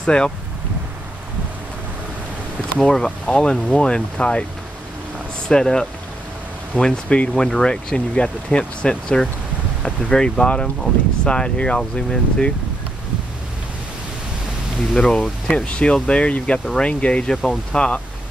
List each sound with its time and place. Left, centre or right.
0.0 s speech: centre
2.8 s speech: centre
5.5 s speech: centre
15.0 s speech: centre